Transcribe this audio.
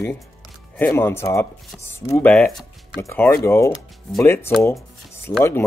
Hitmontop, Swoobat, Magcargo, Blitzle, Slugma.